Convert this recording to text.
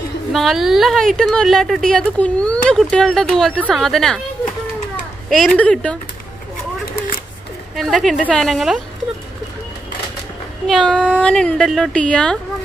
നല്ല ഹൈറ്റ് ഒന്നും അല്ല കേട്ടോ ടീ, അത് കുഞ്ഞു കുട്ടികളുടെ അതുപോലത്തെ സാധന. എന്ത് കിട്ടും? എന്തൊക്കെയുണ്ട് സാധനങ്ങള്? ഞാനുണ്ടല്ലോ ടിയ.